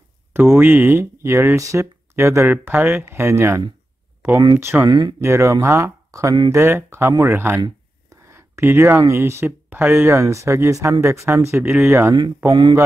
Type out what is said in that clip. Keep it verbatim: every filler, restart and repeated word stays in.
두이 열십 여덟 팔 해년 봄춘 여름하 컨대 가물한. 비류왕 이십팔 년 서기 삼백삼십일 년 봉가.